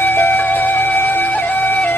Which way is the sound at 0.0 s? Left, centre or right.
Left.